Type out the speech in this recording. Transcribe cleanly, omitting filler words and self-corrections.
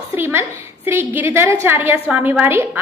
శ్రీమన్ శ్రీ గిరిధరాచార్య స్వామివారి